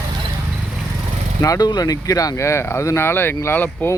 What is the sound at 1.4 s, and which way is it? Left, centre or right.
Speech, left.